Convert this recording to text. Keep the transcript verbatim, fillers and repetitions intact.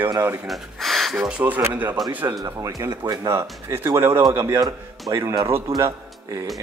Quedó nada original. Se basó solamente en la parrilla, la forma original, después nada. Esto igual ahora va a cambiar, va a ir una rótula. Eh,